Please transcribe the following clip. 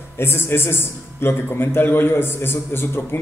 Ese es lo que comenta el Goyo, es otro punto.